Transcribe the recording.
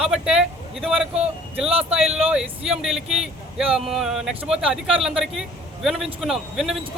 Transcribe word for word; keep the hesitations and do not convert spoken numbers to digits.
కాబట్టే ఇదివరకు జిల్లా స్థాయిలో ఎస్సీఎండీలకి, నెక్స్ట్ పోతే అధికారులందరికీ విన్నవించుకున్నాం. విన్నవించుకు.